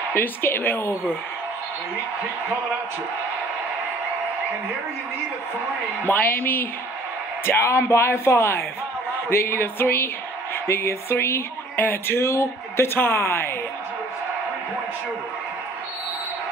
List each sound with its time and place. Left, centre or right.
0.1 s speech: left
6.0 s a woman's voice: left